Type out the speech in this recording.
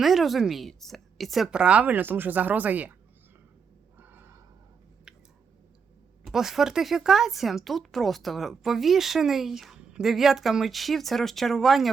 Вони розуміють це. І це правильно, тому що загроза є. По фортифікаціям тут просто повішений, дев'ятка мечів, це розчарування.